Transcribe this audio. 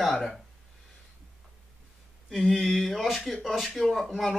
Cara. E eu acho que uma